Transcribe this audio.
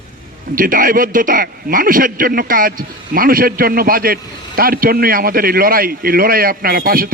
যে দায়বদ্ধতা, মানুষের জন্য কাজ, মানুষের জন্য বাজেট, তার জন্যই আমাদের এই লড়াই। এই লড়াই আপনারা পাশে।